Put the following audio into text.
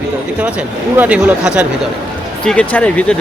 ভিতরে দেখতে পাচ্ছেন, পুরাটি হলো খাঁচার ভিতরে, টিকিট ছাড়ের ভিতরে।